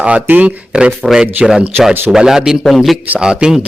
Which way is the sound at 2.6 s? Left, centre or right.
Centre.